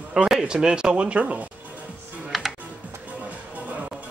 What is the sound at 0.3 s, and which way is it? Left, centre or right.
Speech, centre.